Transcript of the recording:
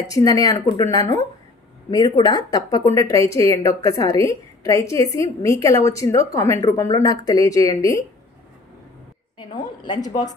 నచ్చిందని అనుకుంటున్నాను. మీరు కూడా తప్పకుండా ట్రై చేయండి. ఒక్కసారి ట్రై చేసి మీకు ఎలా వచ్చిందో కామెంట్ రూపంలో నాకు తెలియజేయండి. నేను లంచ్ బాక్స్.